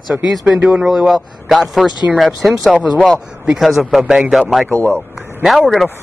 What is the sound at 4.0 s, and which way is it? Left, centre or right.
Speech, centre.